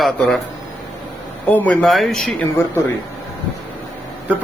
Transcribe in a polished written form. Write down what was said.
Оминаючи інвертори.